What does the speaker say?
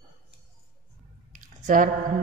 Sir.